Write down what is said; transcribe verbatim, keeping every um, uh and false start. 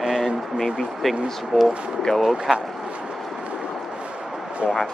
And maybe things will go okay. We'll have